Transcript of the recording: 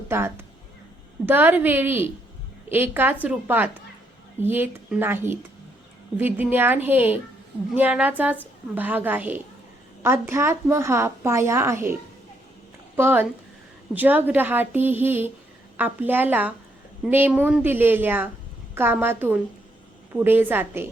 होतात. दरवेळी एकाच रूपात येत नाहीत. विज्ञान हे ज्ञानाचाच भाग आहे. अध्यात्म हा पाया आहे. पण जगरहाटी ही आपल्याला नेमून दिलेल्या कामातून पुढे जाते.